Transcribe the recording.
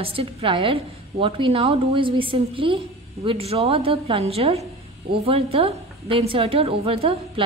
Adjusted prior. What we now do is we simply withdraw the plunger over the inserter over the